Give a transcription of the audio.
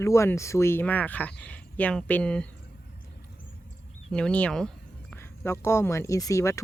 ร่วนซุยมากค่ะ ยังเป็น เหนียวเหนียวๆ แล้วก็เหมือนอินทรีย์วัตถุ